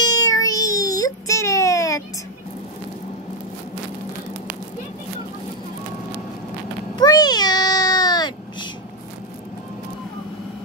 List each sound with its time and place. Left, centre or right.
0.0 s baby cry: centre
7.0 s meow: centre